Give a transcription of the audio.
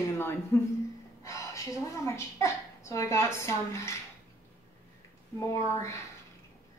In line. She's always on my chair. So I got some more.